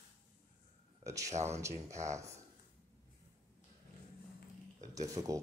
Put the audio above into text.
A challenging path, a difficult